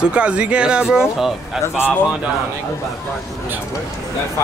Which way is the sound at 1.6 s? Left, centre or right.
Left.